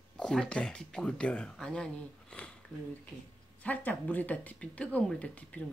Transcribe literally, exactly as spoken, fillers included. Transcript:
구울 때, 살짝 데피는 구울 때. 아니 아니 그 이렇게 살짝 물에다 데핀, 뜨거운 물에다 데피는.